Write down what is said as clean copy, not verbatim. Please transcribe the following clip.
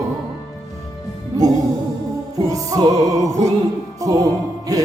무서운 홍해.